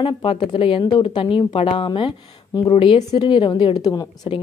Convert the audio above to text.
பாத்திரத்தில் எந்த ஒரு தண்ணியும் படாமல் உங்களுடைய சிறுநீரை வந்து எடுத்துக்கணும், சரிங்களா?